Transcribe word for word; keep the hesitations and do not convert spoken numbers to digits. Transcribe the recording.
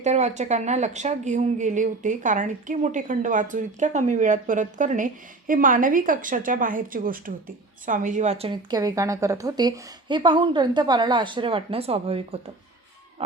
इतर वाचकांना लक्षात घेऊन गेले होते, कारण इतके मोठे खंड वाचून इतक्या कमी वेळात परत करणे हे मानवी कक्षाच्या बाहेरची गोष्ट होती. स्वामीजी वाचन इतक्या वेगानं करत होते हे पाहून ग्रंथपालाला आश्चर्य वाटणं स्वाभाविक होतं.